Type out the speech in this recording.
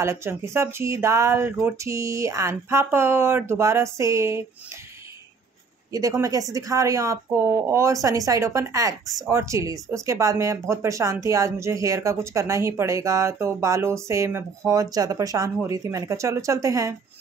पालक चंक की सब्जी, दाल, रोटी एंड पापड़। दोबारा से ये देखो मैं कैसे दिखा रही हूँ आपको। और sunny side open eggs और चिलीज़। उसके बाद मैं बहुत परेशान थी, आज मुझे हेयर का कुछ करना ही पड़ेगा, तो बालों से मैं बहुत ज़्यादा परेशान हो रही थी। मैंने कहा चलो चलते हैं।